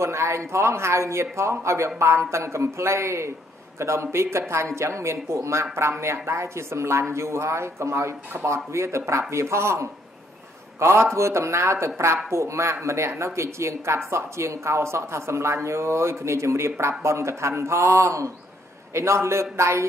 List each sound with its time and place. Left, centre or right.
0.0 s speech: right